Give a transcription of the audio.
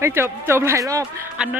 ไม่จบ จบหลายรอบ อัน